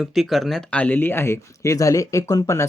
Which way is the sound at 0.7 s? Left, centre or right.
Centre.